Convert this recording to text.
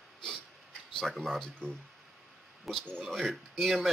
Psychological. What's going on here? EMA.